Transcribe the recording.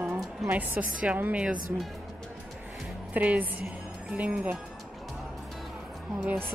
Mais social mesmo. 13, linda. Vamos ver essa.